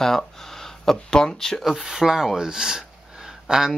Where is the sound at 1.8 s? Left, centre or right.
Centre.